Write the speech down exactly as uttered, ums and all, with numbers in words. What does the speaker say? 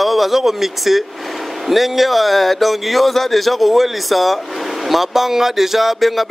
Baza komixe ndenge, donc yo oza déjà kowelisa mabanga déjà benga.